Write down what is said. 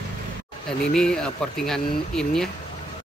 Dan ini portingan innya.